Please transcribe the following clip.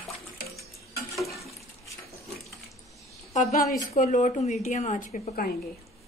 अब हम इसको लो टू मीडियम आंच पे पकाएंगे।